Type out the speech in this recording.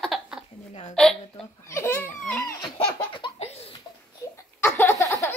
看这两个哥哥多滑稽啊！